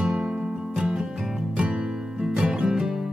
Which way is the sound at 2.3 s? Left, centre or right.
Right.